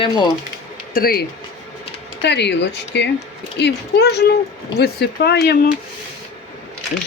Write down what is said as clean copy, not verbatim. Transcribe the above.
Беремо три тарілочки і в кожну висипаємо.